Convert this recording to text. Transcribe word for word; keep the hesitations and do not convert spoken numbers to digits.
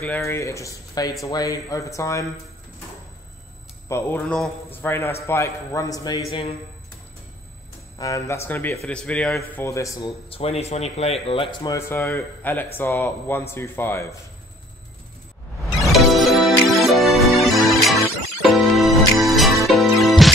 Glary, it just fades away over time. But all in all, it's a very nice bike, runs amazing. And that's gonna be it for this video for this twenty twenty plate Lexmoto L X R one two five.